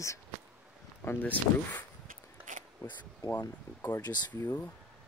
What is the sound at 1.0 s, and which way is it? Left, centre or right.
Speech, left.